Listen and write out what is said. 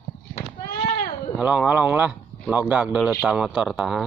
Along, along lah. Nogak dulu ta motor ta.